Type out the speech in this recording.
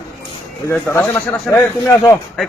এই যে দাঁড়াও। আসেন, আসেন, আসেন। এই, তুমি আসো।